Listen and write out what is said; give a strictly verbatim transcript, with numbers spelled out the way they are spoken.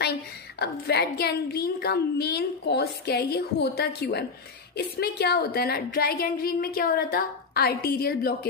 Fine. अब wait gangrene का main cause क्या है, ये होता क्यों है? इसमें क्या होता है ना, ड्राई गैंग्रीन में क्या हो रहा था, आर्टीरियल ब्लॉकेज।